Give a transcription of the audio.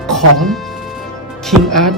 ของ King Art.